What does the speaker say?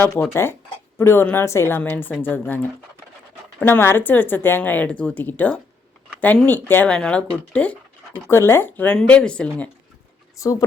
போட்டேன். இப்படி ஒரு நாள் செய்யலாமேன்னு செஞ்சது தாங்க. இப்போ நம்ம அரைச்சி வச்ச தேங்காய் எடுத்து ஊற்றிக்கிட்டோம். தண்ணி தேவையான அளவுக்கு விட்டு குக்கரில் 2 விசிலுங்க. சூப்பர்.